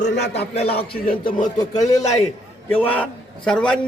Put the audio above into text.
कोरोनात आपल्याला ऑक्सिजनचं महत्त्व कळलेलं आहे, तेव्हा सर्वांनी.